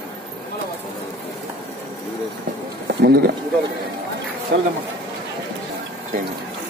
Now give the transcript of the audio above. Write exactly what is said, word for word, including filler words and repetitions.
ముందుగా చేయండి.